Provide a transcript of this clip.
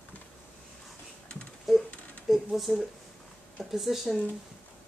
It was a position.